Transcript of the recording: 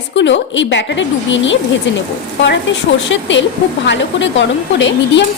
গুলো এই ব্যাটারে ডুবিয়ে নিয়ে ভেজে নেব। কড়াতে সর্ষের তেল খুব ভালো করে গরম করে মিডিয়াম।